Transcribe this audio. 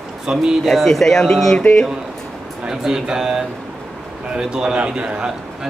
Suami dia Kasih sayang tinggi betul. Nak izinkan, nak redha lah bini.